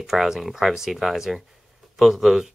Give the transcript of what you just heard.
Browsing and Privacy Advisor. Both of those.